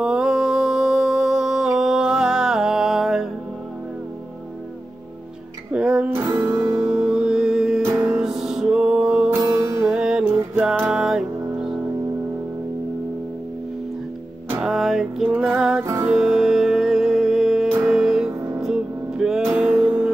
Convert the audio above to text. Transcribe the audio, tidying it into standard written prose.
Oh, I've been through this so many times. I cannot take the pain.